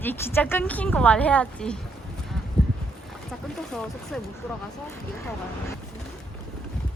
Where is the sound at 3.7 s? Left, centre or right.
Centre.